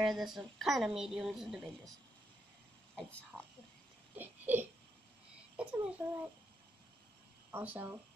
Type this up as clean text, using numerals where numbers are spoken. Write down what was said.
This is kind of medium. This is the biggest. It's hot. It's amazing, right? Also,